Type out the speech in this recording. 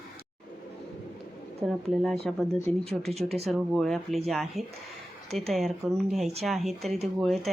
तर आपल्याला अशा पद्धतीने छोटे छोटे सर्व गोळे आपले जे आहेत ते तयार करून घ्यायचे आहेत. तर इथे गोळे तयार.